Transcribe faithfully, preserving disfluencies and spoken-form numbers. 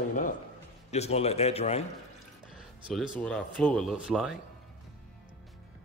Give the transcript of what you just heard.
Clean up. Just gonna let that drain. So this is what our fluid looks like.